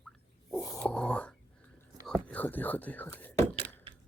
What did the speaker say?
О, ходи, ходи, ходи, ходи.